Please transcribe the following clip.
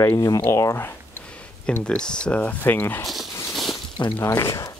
Uranium ore in this thing, and like.